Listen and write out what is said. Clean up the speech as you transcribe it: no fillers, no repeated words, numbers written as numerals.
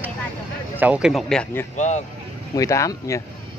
Cháu cây mọc đẹp nha. Vâng. 18 nha.